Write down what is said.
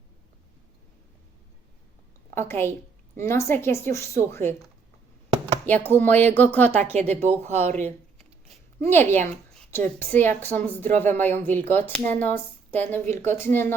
Okej, nosek jest już suchy. Jak u mojego kota, kiedy był chory. Nie wiem, czy psy jak są zdrowe mają wilgotny nos, ten wilgotny nos.